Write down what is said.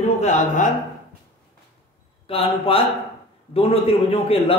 के आधार का अनुपात दोनों त्रिभुजों के लंब।